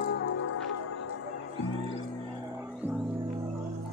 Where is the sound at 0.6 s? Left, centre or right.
Left.